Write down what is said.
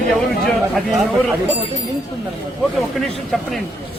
ఎవరు అది ఎవరు? ఓకే, ఒక్క నిమిషం చెప్పనండి.